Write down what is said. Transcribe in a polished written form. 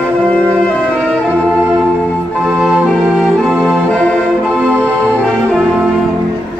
(no speech)